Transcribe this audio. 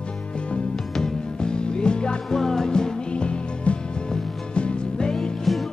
We've got what you need to make you.